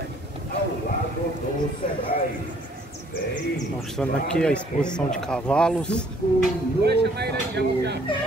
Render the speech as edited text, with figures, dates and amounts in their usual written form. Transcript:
Ao lado do Sebrae. Mostrando aqui a exposição de cavalos.